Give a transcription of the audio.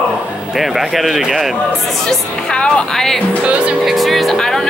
Damn, back at it again. This is just how I pose in pictures. I don't know.